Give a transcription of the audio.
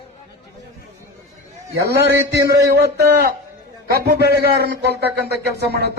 ಎಲ್ಲ ರೀತಿಯಿಂದ ಇವತ್ತ ಕಬ್ಬು ಬೆಳೆಗಾರನ ಕೊಲ್ತಕ್ಕಂತ ಕೆಲಸ ಮಾಡತ್ತ.